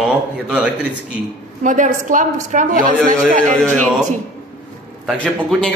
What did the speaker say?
No, je to elektrický. Model Scrambler a značka RGMT. Takže pokud někdo